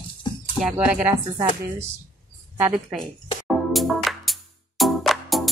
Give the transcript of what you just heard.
E agora, graças a Deus, está de pé.